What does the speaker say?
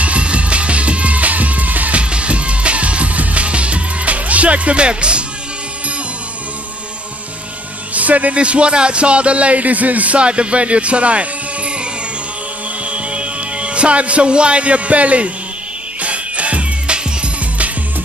Check the mix. Sending this one out to all the ladies inside the venue tonight. Time to wind your belly.